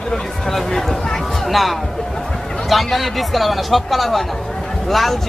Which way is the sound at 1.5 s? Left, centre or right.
Centre.